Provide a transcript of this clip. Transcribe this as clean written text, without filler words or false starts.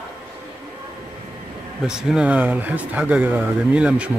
بس هنا لاحظت حاجة جميلة مش.